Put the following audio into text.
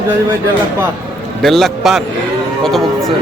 ভাই 1.5 লাখ পার। 1.5 লাখ পার। কত বলছে?